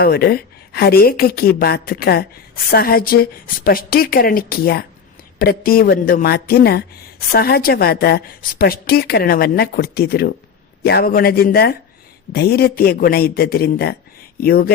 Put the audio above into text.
और हरेक की बात का ಸಹಜ ಸ್ಪಷ್ಟೀಕರಣ ಕಿಯಾ. ಪ್ರತಿ ಒಂದು ಮಾತಿನ ಸಹಜವಾದ ಸ್ಪಷ್ಟೀಕರಣವನ್ನ ಕೊಡ್ತಿದ್ರು. ಯಾವ ಗುಣದಿಂದ? ಧೈರ್ಯತೆಯ ಗುಣ ಇದ್ದದ್ರಿಂದ. ಯೋಗ.